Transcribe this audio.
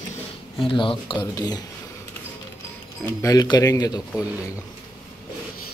Lock कर दिए, bell करेंगे तो खोल देगा।